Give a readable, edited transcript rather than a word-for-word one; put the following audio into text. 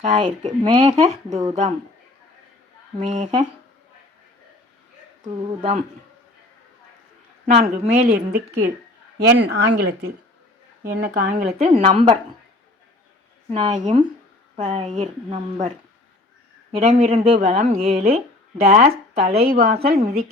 க இருக்கு. மேகதூதம். மேக தூதம். 4. மேலிருந்து கீழ். எண் ஆங்கிலத்தில், எண்ணுக்கு ஆங்கிலத்தில் நம்பர். நயும் பயிர் நம்பர். இடமிருந்து வலம் 7. டேஸ் தலைவாசல் மிதிக்க.